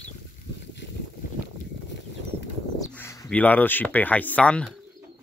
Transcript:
Vi-l arăt și pe Haisan.